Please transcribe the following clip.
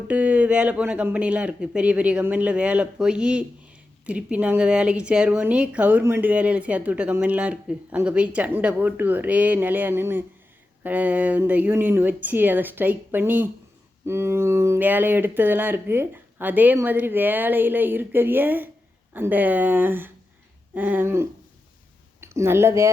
வேலை போன கம்பெனிலாம் இருக்குது. பெரிய பெரிய கம்பெனியில் வேலை போய் திருப்பி நாங்கள் வேலைக்கு சேருவோன்னே கவர்மெண்டு வேலையில் சேர்த்து விட்ட கம்பெனிலாம் இருக்குது. அங்கே போய் சண்டை போட்டு ஒரே நிலையா நின்று இந்த யூனியன் வச்சு அதை ஸ்ட்ரைக் பண்ணி வேலை எடுத்ததெல்லாம் இருக்குது. அதே மாதிரி வேலையில் இருக்கவிய அந்த நல்ல.